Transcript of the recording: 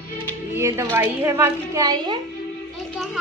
ये दवाई है, बाकी क्या है ये?